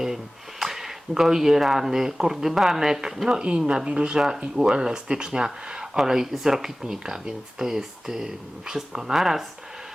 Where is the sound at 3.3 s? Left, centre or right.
Right.